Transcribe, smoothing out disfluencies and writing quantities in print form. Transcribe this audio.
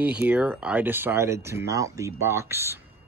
Here, I decided to mount the box.